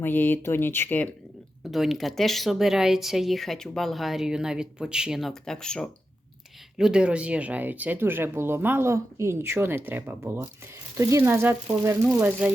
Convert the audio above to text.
Моєї Тонечки донька теж собирається їхати у Болгарію на відпочинок, так що люди роз'їжджаються. І дуже було мало і нічого не треба було. Тоді назад повернулася.